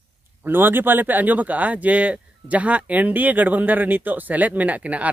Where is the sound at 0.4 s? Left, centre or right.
Right.